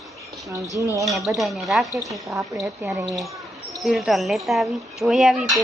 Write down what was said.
ઝીણી એને બધાને રાખે છે. તો આપણે અત્યારે ફિલ્ટર લેતા આવી, જોઈ આવી.